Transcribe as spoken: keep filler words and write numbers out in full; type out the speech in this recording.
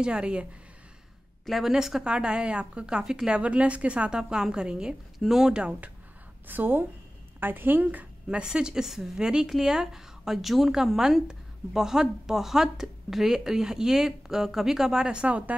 जा रही है। क्लेवरनेस का कार्ड आया है आपका, काफ़ी क्लेवरनेस के साथ आप काम करेंगे, no doubt. So I think message is very clear. और जून का मंथ बहुत बहुत ये कभी कभार ऐसा होता है।